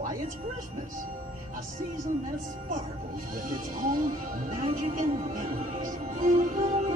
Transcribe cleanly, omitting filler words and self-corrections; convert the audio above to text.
Why, it's Christmas, a season that sparkles with its own magic and memories.